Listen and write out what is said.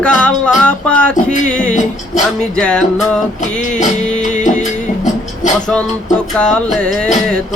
কালা পাখি আমি যেন কি, বসন্তকালে।